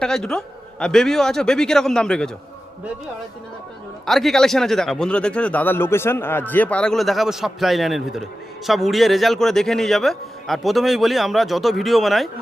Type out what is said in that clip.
টাকায় দুটো। আর বেবিও আছে, বেবি কিরকম দাম রেখেছো? বেবি 2,500-3,000 টাকা জোড়া। আর কি কালেকশন আছে দেখা বন্ধুরা, দেখতে পাচ্ছ দাদার লোকেশন, আর যে পায়রাগুলো দেখাবো সব ফ্লাই লাইনের ভিতরে, সব উড়িয়ে রেজাল্ট করে দেখে নিয়ে যাবে। আর প্রথমেই বলি, আমরা যত ভিডিও বানাই।